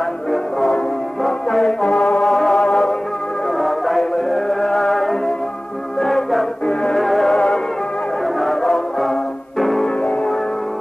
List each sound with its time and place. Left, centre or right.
0.3 s music: centre
3.5 s music: centre
6.6 s music: left
6.9 s music: centre